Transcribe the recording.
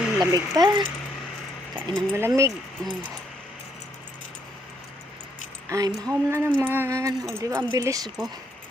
Lamig pa. Kain ng malamig. Oh. I'm home na naman. O, di ba ang bilis ko?